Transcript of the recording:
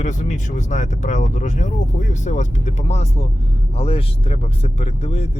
Розуміють, що ви знаєте правила дорожнього руху, і все у вас піде по маслу, але ж треба все передивитись.